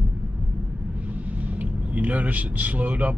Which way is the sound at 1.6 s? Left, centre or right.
Right.